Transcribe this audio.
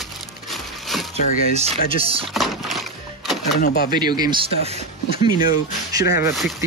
Sorry guys, I don't know about video game stuff. Let me know, should I have picked